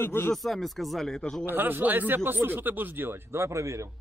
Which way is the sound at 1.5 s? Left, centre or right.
Right.